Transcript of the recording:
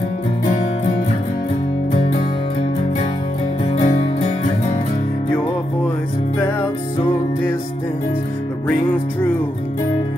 Your voice, it felt so distant, but rings true.